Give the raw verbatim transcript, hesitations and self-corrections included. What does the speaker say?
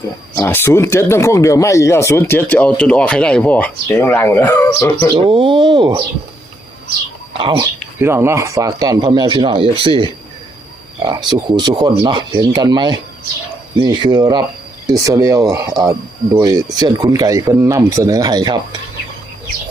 อ่าศูนย์เจ็ดยังคงเดียวมาอีกแล้วศูนย์เจ็ดจะเอาจนออกให้ได้พ่อ เจ๊งล่างหมดแล้ว โอ้ เอาพี่น้องเนาะฝากตอนพ่อแม่พี่น้อง FC อ่าสุขูสุคนเนาะเห็นกันไหม นี่คือรับอิสราเอลอ่าโดยเซียนขุนไก่เพิ่นนำเสนอให้ครับ